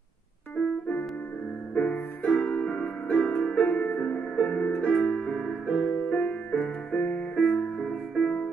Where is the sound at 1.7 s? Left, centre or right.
Centre.